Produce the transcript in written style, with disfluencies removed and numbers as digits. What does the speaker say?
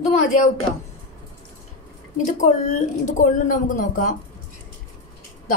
ഇത് മതിയാവും കേട്ടോ. ഇത് കൊള്ളുണ്ടോ നമുക്ക് നോക്കാം. ഇതാ.